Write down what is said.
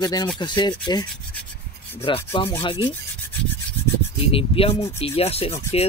Lo que tenemos que hacer es raspamos aquí y limpiamos y ya se nos queda.